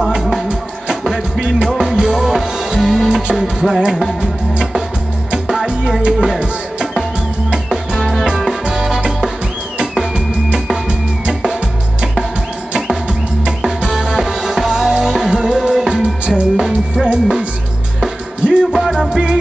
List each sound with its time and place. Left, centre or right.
0.8 s music: centre
5.5 s music: centre
7.5 s music: centre
10.1 s music: right
13.7 s music: centre
17.0 s music: right
18.7 s music: centre